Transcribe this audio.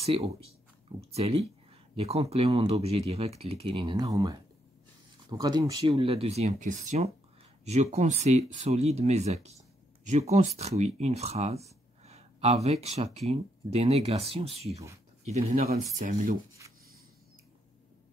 COI. وبالتالي les compléments d'objet direct اللي كاينين هنا هما هادو. Donc غادي نمشيو la deuxième question. Je consolide mes acquis. Je construis une phrase avec chacune des négations suivantes. إذا هنا غنستعملو.